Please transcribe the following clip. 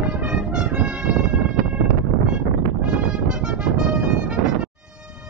(no speech)